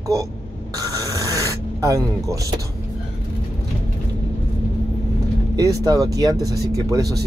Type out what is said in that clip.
Angosto. He estado aquí antes, así que por eso sí.